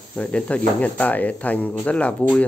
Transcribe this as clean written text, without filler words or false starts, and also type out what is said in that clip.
Rồi, đến thời điểm hiện tại Thành cũng rất là vui.